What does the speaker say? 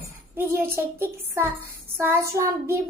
Video çektik. Saat şu an 1.